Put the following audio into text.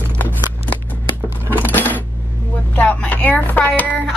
Whipped out my air fryer.